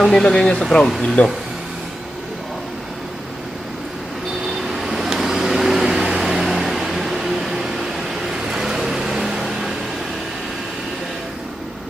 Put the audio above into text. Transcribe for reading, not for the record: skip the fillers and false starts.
Ang nilagay niya sa ground? Ilo.